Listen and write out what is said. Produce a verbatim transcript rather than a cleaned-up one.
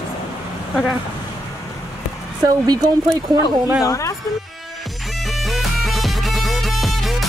Okay. So we gonna play cornhole now.